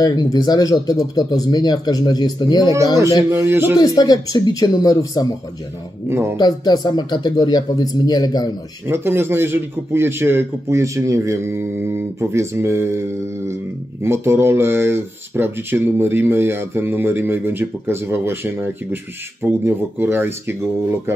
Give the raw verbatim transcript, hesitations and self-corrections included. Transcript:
Jak mówię, zależy od tego, kto to zmienia, w każdym razie jest to nielegalne. No, właśnie, no, jeżeli... no to jest tak jak przebicie numeru w samochodzie. No. No. Ta, ta sama kategoria, powiedzmy, nielegalności. Natomiast no, jeżeli kupujecie, kupujecie, nie wiem, powiedzmy Motorola, sprawdzicie numer I M E I, a ten numer I M E I będzie pokazywał właśnie na jakiegoś południowo-koreańskiego lokalnego